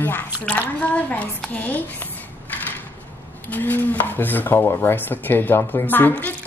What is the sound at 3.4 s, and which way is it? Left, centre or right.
Speech, left.